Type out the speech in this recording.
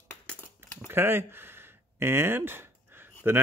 Okay, and the